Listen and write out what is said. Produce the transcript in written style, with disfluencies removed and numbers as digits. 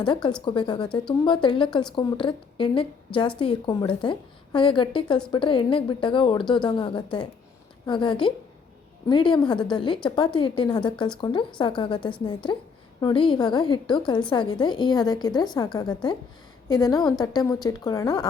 ಹದಕ್ಕೆ ಕಲಿಸ್ಕೋಬೇಕಾಗತ್ತೆ. ತುಂಬ ತೆಳ್ಳಗೆ ಕಲಿಸ್ಕೊಂಬಿಟ್ರೆ ಎಣ್ಣೆ ಜಾಸ್ತಿ ಹೀರ್ಕೊಂಬಿಡುತ್ತೆ. ಹಾಗೆ ಗಟ್ಟಿ ಕಲಿಸ್ಬಿಟ್ರೆ ಎಣ್ಣೆಗೆ ಬಿಟ್ಟಾಗ ಒಡೆದೋದಂಗೆ ಆಗುತ್ತೆ. ಹಾಗಾಗಿ ಮೀಡಿಯಮ್ ಹದದಲ್ಲಿ ಚಪಾತಿ ಹಿಟ್ಟಿನ ಹದಕ್ಕೆ ಕಲಿಸ್ಕೊಂಡ್ರೆ ಸಾಕಾಗತ್ತೆ ಸ್ನೇಹಿತರೆ. ನೋಡಿ, ಇವಾಗ ಹಿಟ್ಟು ಕಲಸಾಗಿದೆ. ಈ ಹದಕ್ಕಿದ್ರೆ ಸಾಕಾಗತ್ತೆ. ಇದನ್ನು ಒಂದು ತಟ್ಟೆ ಮುಚ್ಚಿಟ್ಕೊಳ್ಳೋಣ.